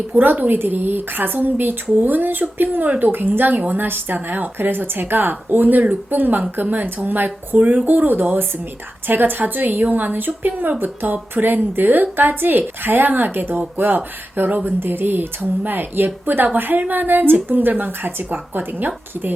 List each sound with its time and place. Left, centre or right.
0.1 s speech: right